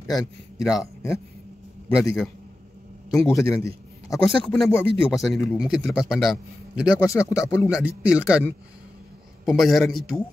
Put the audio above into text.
Kan? Tidak, ya. Bulan 3. Tunggu saja nanti. Aku rasa aku pernah buat video pasal ni dulu, mungkin terlepas pandang. Jadi aku rasa aku tak perlu nak detailkan pembayaran itu.